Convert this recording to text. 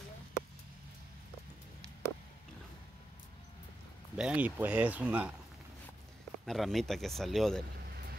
Vean, y pues es una ramita que salió del.